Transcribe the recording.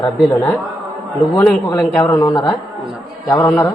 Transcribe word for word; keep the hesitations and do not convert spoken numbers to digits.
రబ్బీలోనా? నువ్వును ఇంకొకరు ఇంకెవరైనా ఉన్నారా? ఎవరున్నారు?